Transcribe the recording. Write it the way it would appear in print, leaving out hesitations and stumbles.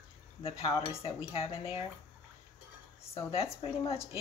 The powders that we have in there. So that's pretty much